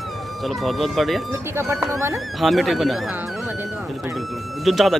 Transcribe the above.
चलो बहुत बहुत बढ़िया। मिट्टी का बर्तन बना। हाँ, मिट्टी बना। हाँ, वो में देंदो। बिल्कुल बिल्कुल, जो ज़्यादा।